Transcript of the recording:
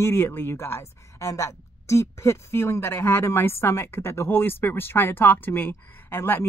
Immediately, you guys. And that deep pit feeling that I had in my stomach that the Holy Spirit was trying to talk to me and let me